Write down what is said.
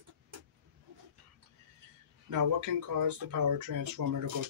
Now, what can cause the power transformer to go